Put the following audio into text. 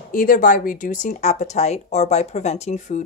either by reducing appetite or by preventing food.